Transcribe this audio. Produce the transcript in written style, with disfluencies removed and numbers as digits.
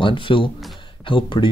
Landfill, help produce.